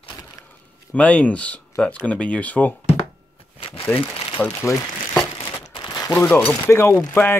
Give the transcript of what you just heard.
Mains, that's going to be useful, I think, hopefully. What do we got? Got a big old bag.